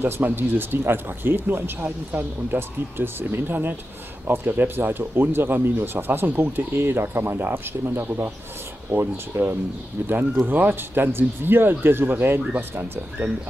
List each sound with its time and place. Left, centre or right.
0.0 s speech: right